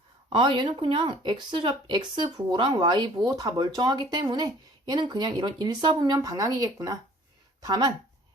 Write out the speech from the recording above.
아, 얘는 그냥 X 부호랑 Y 부호 다 멀쩡하기 때문에 얘는 그냥 이런 일사분면 방향이겠구나. 다만